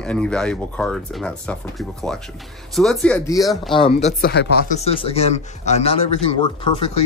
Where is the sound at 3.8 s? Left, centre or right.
Centre.